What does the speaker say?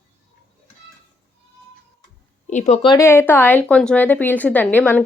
ఈ పకోడీ అయితే ఆయిల్ కొంచెం అయితే పీల్చిద్దండి. మనకి.